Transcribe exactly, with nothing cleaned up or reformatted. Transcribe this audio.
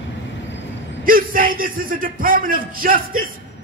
You say this is a Department of Justice?